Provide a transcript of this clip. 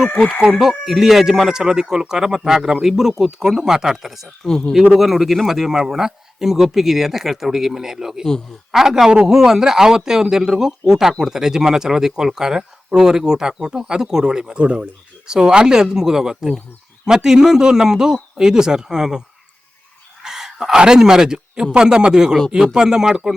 ಕೂತ್ಕೊಂಡು ಇಲ್ಲಿ ಯಜಮಾನ ಚಲೋದಿ ಕೋಲ್ಕಾರ ಮತ್ತು ಆ ಗ್ರಾಮ ಇಬ್ಬರು ಕೂತ್ಕೊಂಡು ಮಾತಾಡ್ತಾರೆ ಸರ್. ಈ ಹುಡುಗನ ಹುಡುಗಿನ ಮದುವೆ ಮಾಡೋಣ, ನಿಮ್ಗೆ ಒಪ್ಪಿಗೆ ಇದೆ ಅಂತ ಕೇಳ್ತಾರೆ ಹುಡುಗಿ ಮನೆಯಲ್ಲಿ ಹೋಗಿ. ಆಗ ಅವರು ಹ್ಞೂ ಅಂದ್ರೆ ಆವತ್ತೇ ಒಂದೆಲ್ರಿಗೂ ಊಟ ಹಾಕ್ಬಿಡ್ತಾರೆ. ಯಜಮಾನ ಚಲೋದಿ ಕೋಲ್ಕಾರ ಹುಡುಗರಿಗೆ ಊಟ ಹಾಕ್ಬಿಟ್ಟು ಅದು ಕೂಡುವಳಿ ಮದುವೆ. ಕೂಡವಳಿ. ಸೊ ಅಲ್ಲಿ ಅದು ಮುಗಿದೋಗುತ್ತೆ. ಮತ್ತೆ ಇನ್ನೊಂದು ನಮ್ದು ಇದು sir, arrange marriage, ಒಪ್ಪಂದ ಮದುವೆಗಳು. ಈ ಒಪ್ಪಂದ ಮಾಡ್ಕೊಂಡು.